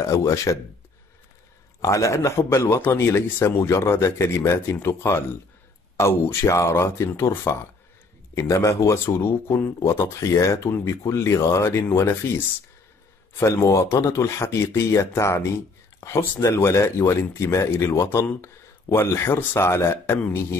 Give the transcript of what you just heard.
أو أشد، على أن حب الوطن ليس مجرد كلمات تقال أو شعارات ترفع، إنما هو سلوك وتضحيات بكل غال ونفيس. فالمواطنة الحقيقية تعني حسن الولاء والانتماء للوطن والحرص على أمنه.